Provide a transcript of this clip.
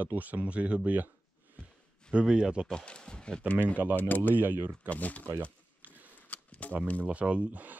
Tuu semmosia hyviä, että minkälainen on liian jyrkkä mutka ja tai minkälainen se on.